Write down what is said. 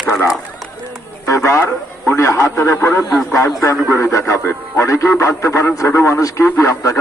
এবার উনি হাতের উপরে বুক ডাউন করে দেখাবেন। অনেকেই ভাবতে পারেন ছোট মানুষ কি ব্যায়াম দেখা।